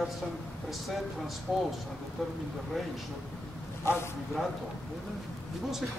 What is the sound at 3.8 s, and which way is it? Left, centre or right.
Speech, left.